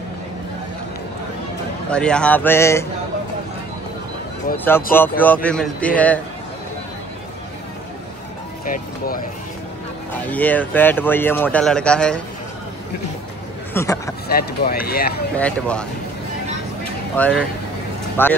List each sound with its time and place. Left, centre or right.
1.9 s speech: centre
4.6 s speech: centre
8.6 s speech: left
10.2 s speech: centre
13.7 s a man's voice: centre
14.3 s speech: left
15.3 s speech: centre
17.2 s speech: centre